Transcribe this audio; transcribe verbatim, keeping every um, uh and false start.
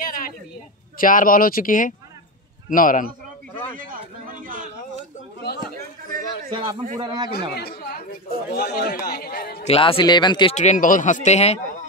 चार बॉल हो चुकी है, नौ रन। सर आपने पूरा रन कितना बना? क्लास इलेवेंथ के स्टूडेंट बहुत हंसते हैं।